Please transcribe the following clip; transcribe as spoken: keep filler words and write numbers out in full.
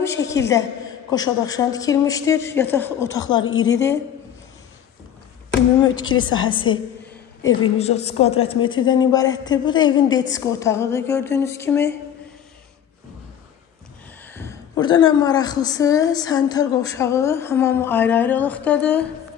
Bu şəkildə qoşadaşdan tikilmişdir. Yataq otaqları iridir. Ümumi tikili sahəsi evin yüz otuz kvadrat metrdən ibarətdir. Bu da evin detski otağıdır gördüyünüz kimi. Burada nə maraqlısı, sanitar qovşağı hamamı ayrı-ayrılıqdadır.